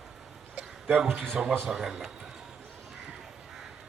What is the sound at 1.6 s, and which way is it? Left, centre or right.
Speech, centre.